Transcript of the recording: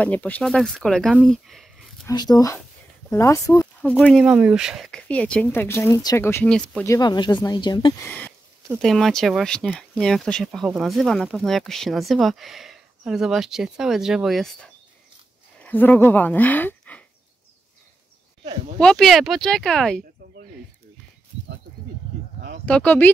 Ładnie po śladach z kolegami aż do lasu. Ogólnie mamy już kwiecień, także niczego się nie spodziewamy, że znajdziemy. Tutaj macie właśnie, nie wiem jak to się fachowo nazywa, na pewno jakoś się nazywa, ale zobaczcie, całe drzewo jest zrogowane. Chłopie, poczekaj! To kobitki.